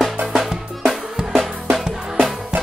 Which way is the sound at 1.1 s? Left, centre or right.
Centre.